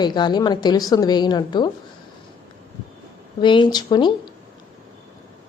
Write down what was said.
వేగాలి, మనకు తెలుస్తుంది వేగినట్టు. వేయించుకుని.